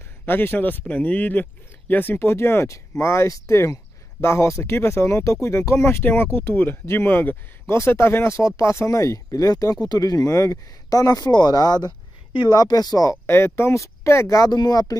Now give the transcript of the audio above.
Na questão das planilhas e assim por diante. Mas termo da roça aqui, pessoal, eu não tô cuidando. Como nós temos uma cultura de manga, igual você tá vendo as fotos passando aí, beleza? Tem uma cultura de manga, tá na florada. E lá, pessoal, estamos pegados no